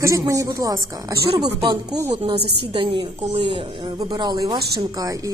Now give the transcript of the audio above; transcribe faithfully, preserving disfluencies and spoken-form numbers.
Скажіть мені, будь ласка, а що робив пан Когут на засіданні, коли е, вибирали Іващенка і